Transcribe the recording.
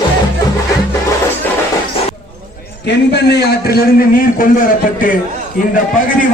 தென்பெண்ணை ஆற்றிலிருந்து நீர் கொண்டு வரப்பட்டு இந்த பகுதி.